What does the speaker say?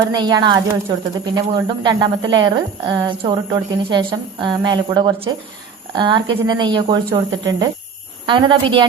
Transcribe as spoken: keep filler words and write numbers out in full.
ഒരു നെയ്യാണ് ആദ്യം ഒഴിച്ചു കൊടുത്തത്. പിന്നെ വീണ്ടും രണ്ടാമത്തെ ലെയർ ചോറിട്ട് കൊടുത്തതിന് ശേഷം മേലെ കൂടെ കുറച്ച് ആർ കെ ജിന്റെ നെയ്യൊക്കെ ഒഴിച്ചു കൊടുത്തിട്ടുണ്ട്. അങ്ങനെ ദാ ബിരിയാണി.